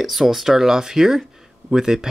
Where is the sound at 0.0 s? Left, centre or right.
Centre.